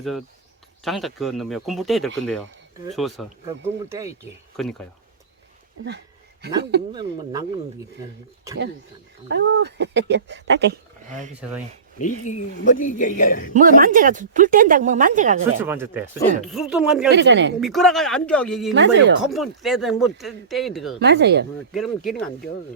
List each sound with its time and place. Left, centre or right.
0.9 s speech: centre
4.5 s speech: centre
6.6 s speech: right
9.3 s speech: right
11.9 s speech: left
13.5 s speech: right
15.6 s speech: centre
17.1 s speech: right
17.6 s speech: centre
18.7 s speech: right
19.2 s speech: centre
21.0 s speech: right
21.7 s speech: centre